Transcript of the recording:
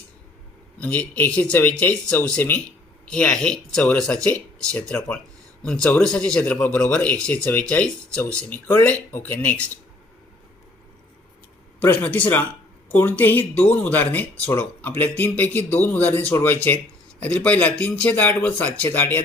म्हणजे 144 चौसेमी हे आहे चौरसाचे क्षेत्रफळ. म्हणून चौरसाचे क्षेत्रफळ बरोबर 144 चौसेमी. कळले? Okay, next. प्रश्न तिसरा, कोणतेही दोन उदाहरणे सोडव. आपल्या तीनपैकी दोन उदाहरणे सोडवायची आहेत. त्यातील पहिला 3/8 व 7/8 या.